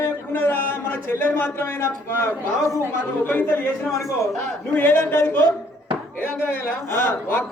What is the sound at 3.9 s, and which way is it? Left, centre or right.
Speech, left.